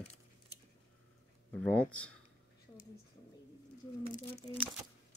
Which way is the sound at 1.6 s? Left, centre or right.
Centre.